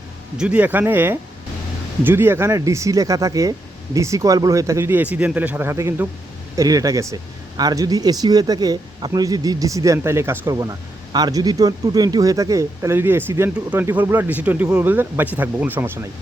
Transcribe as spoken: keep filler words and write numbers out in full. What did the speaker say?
যদি এখানে যদি এখানে ডিসি লেখা থাকে, ডিসি কয়েল বল হয়ে থাকে, যদি এসি দেন তাহলে সাথে সাথে কিন্তু রিলেটা গেছে। আর যদি এসি হয়ে থাকে, আপনি যদি ডিসি দেন তাহলে কাজ করবো না। আর যদি টু টোয়েন্টি হয়ে থাকে, তাহলে যদি এসি দেন twenty four volt, D C twenty four volt, বাঁচিয়ে থাকবো, কোনো সমস্যা নাই।